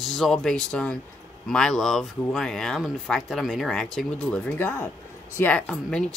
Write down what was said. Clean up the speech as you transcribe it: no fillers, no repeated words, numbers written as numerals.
This is all based on my love, who I am, and the fact that I'm interacting with the living God. See, many